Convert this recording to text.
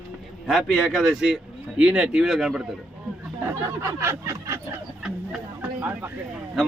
Happy Ekadashi. ఈయన టీవీలో కనపడతాడు.